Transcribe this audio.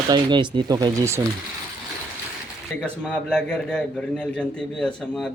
Tayo guys dito kay Jason. Sa mga vlogger dahil, Bernel Jan TV at sa mga.